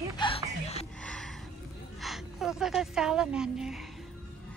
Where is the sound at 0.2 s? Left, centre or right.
Centre.